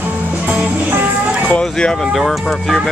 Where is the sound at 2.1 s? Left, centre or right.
Centre.